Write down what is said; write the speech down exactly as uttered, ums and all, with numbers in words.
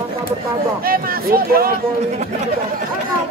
Bertambah. Bola voli.